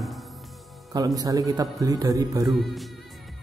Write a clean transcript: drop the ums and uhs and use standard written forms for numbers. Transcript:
Kalau misalnya kita beli dari baru.